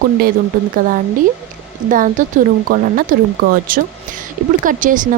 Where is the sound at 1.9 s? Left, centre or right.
Right.